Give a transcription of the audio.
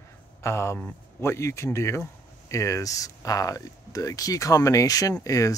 What you can do is the key combination is